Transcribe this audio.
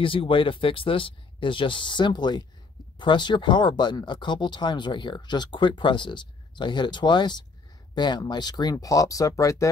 Easy way to fix this is just simply press your power button a couple times right here, just quick presses. So I hit it twice, bam, my screen pops up right there.